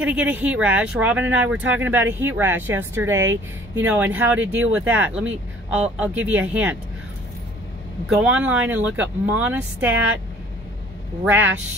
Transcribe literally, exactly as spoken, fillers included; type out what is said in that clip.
Gonna get a heat rash. Robin and I were talking about a heat rash yesterday, you know, and how to deal with that. Let me, I'll, I'll give you a hint. Go online and look up Monistat rash.